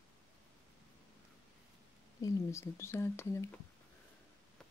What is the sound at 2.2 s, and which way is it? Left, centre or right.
Speech, centre.